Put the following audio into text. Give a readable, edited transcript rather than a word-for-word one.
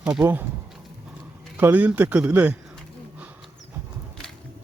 അപ്പോൾ കളിയിൽ തെക്കത് അല്ലേ?